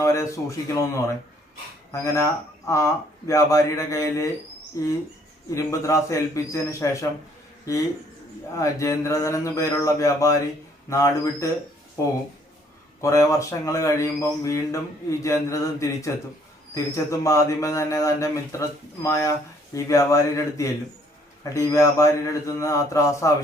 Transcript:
സൂക്ഷിക്കണമെന്ന് പറയും. അങ്ങനെ ആ വ്യാപാരിയുടെ കയ്യിൽ ഈ ഇരുമ്പ് ത്രാസ് ഏൽപ്പിച്ചതിന് ശേഷം ഈ ജയദ്രഥൻ എന്നു പേരുള്ള വ്യാപാരി നാട് വിട്ട് പോകും. കുറേ വർഷങ്ങൾ കഴിയുമ്പം വീണ്ടും ഈ ജയദ്രഥൻ തിരിച്ചെത്തും. തിരിച്ചെത്തുമ്പോൾ ആദ്യമേ തന്നെ തന്റെ മിത്രമായ ഈ വ്യാപാരിയുടെ അടുത്ത് ചെല്ലും. എന്നിട്ട് ഈ വ്യാപാരിയുടെ അടുത്ത് നിന്ന് ആ ത്രാസ്.